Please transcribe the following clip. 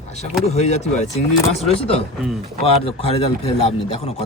আশা করি হয়ে যেতে পারে। চিংড়ি মাছ রয়েছে তো, ও আর খড়ে জাল ফেলে লাভ নেই। দেখো না।